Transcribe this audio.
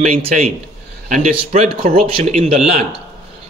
Maintained, and they spread corruption in the land.